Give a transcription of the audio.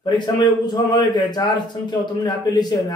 પરીક્ષામાં એવું પૂછવામાં આવે કે ચાર સંખ્યાઓ તમને આપેલી છે અને